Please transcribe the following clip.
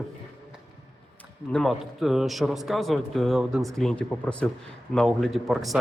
Нема тут що розказувати. Один з клієнтів попросив на огляді Parkside.